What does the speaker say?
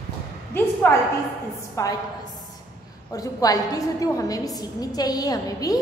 This qualities inspired us. और जो qualities होती है वो हमें भी सीखनी चाहिए, हमें भी।